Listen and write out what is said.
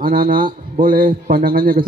Anak-anak boleh pandangannya ke